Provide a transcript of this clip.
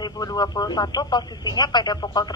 2021 posisinya pada pukul.